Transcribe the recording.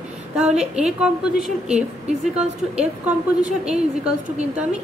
তাহলে A composition F is equals to F composition A is equals to কিন্তু আমি